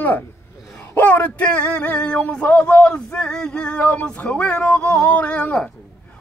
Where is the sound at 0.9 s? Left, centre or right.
Centre.